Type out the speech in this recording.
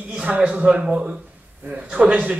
이상의 소설 뭐 초현실.